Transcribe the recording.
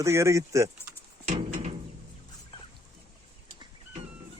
Geri gitti.